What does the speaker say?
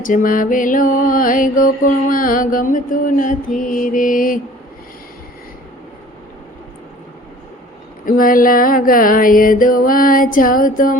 જમાવેલો હોય, ગોકુળમાં ગમતું નથી રે. વાલા ગાય દોવા જાવ તો.